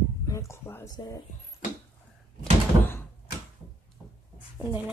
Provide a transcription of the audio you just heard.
My closet. And then